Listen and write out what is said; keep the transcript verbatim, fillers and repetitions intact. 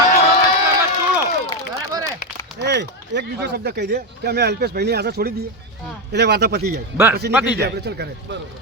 તોડો. એ એક બીજો શબ્દ કહી દે કે અમે અલ્પેશભાઈની આશા છોડી દઈએ એટલે વાર્તા પતી જાય. પછી બસ, પતી જાય. નીકળી આપણે ચલ કરે.